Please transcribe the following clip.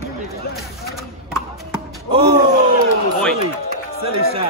Oh, silly shot.